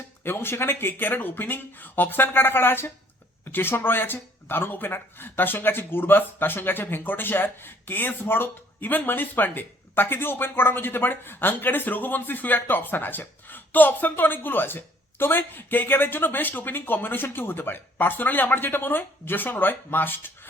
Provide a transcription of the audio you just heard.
এবং সেখানে কেকেআর এর ওপেনিং অপশন কারা কারা আছে? জেসন রয় আছে, দারুণ ওপেনার, তার সঙ্গে আছে গুরবাজ, তার সঙ্গে আছে ভেঙ্কটেশ আয়ার, KS Bharat, even Manish Pandey, তাকে দিয়ে ওপেন করানো যেতে পারে। অঙ্কৃশ রঘুবংশী শুয়ে একটা অপশন আছে। তো অপশন তো অনেকগুলো আছে, তবে কেকেআর এর জন্য best opening combination কি হতে পারে? পার্সোনালি আমার যেটা মনে হয়, Jason Roy must.